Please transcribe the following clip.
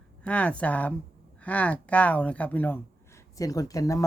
53 59นะครับพี่น้องเซียนขอนแก่นนำมา